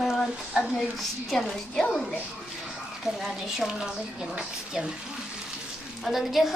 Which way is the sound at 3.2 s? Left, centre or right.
Centre.